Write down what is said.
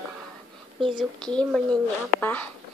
Mizuki bernyanyi apa?